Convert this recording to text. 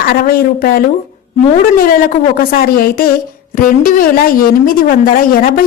60 రూపాయలు, 3 నెలలకు ఒకసారి అయితే 2880.